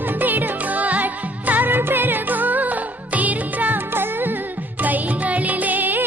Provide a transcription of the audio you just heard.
வந்திடுவாள். அருள் பெருகும் திருச்சாம்பல் கைகளிலே.